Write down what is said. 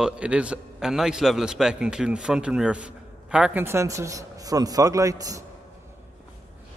It is a nice level of spec, including front and rear parking sensors, front fog lights.